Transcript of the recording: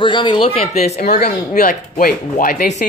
We're gonna be looking at this and we're gonna be like, wait, why'd they say